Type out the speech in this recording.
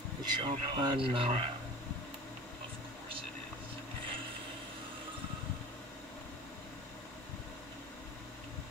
It's open now. Of course it is.